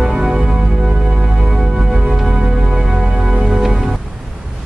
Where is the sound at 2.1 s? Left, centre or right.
Centre.